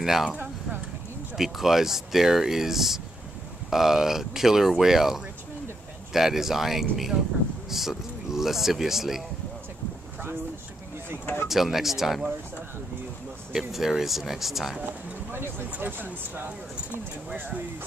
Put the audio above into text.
Now, because there is a killer whale that is eyeing me lasciviously. Till next time, if there is a next time.